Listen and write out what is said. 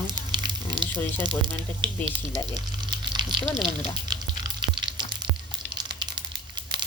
সরিষার পরিমাণটা একটু বেশি লাগে, বুঝতে পারলে বন্ধুরা?